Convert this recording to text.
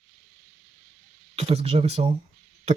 To te zgrzewy są.